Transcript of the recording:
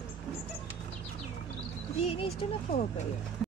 Is he eating his dinner, Phoebe?